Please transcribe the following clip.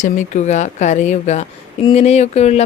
വിഷമിക്കുക, കരയുക, ഇങ്ങനെയൊക്കെയുള്ള.